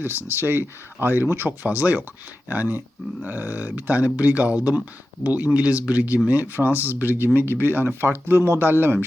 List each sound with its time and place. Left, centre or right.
0.3 s speech: right